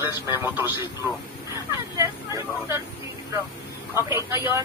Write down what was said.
Unless may motorsiklo. Unless may motorsiklo. Okay, ngayon,